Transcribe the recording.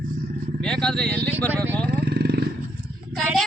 ಬೇಕಾದ್ರೆ ಎಲ್ಲಿಗೆ ಬರಬೇಕು? ಕಡೆ.